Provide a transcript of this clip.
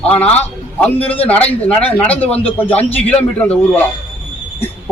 ஆனால் அங்கிருந்து நடந்து வந்து கொஞ்சம் 5 கிலோமீட்டர் அந்த ஊர்வலம்.